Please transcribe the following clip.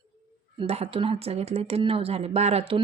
10तून हातचा घेतला, ते 9 झाले. 12तून.